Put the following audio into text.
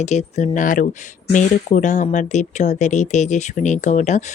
చేస్తున్నారు. మీరు కూడా అమర్దీప్ చౌదరి, తేజస్విని గౌడ.